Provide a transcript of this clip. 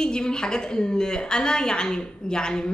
دي من الحاجات اللي أنا يعني.